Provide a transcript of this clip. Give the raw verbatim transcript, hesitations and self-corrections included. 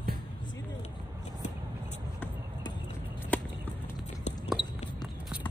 Siete uno.